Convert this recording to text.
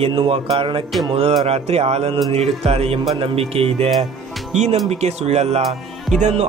ಎನ್ನುವ ಕಾರಣಕ್ಕೆ ಮೊದಲ ರಾತ್ರಿ ಹಾಲನ್ನು ನೀಡುತ್ತಾರೆ ಎಂಬ ನಂಬಿಕೆ ಇದೆ. ಈ ನಂಬಿಕೆ ಸುಳ್ಳಲ್ಲ. ಇದನ್ನು.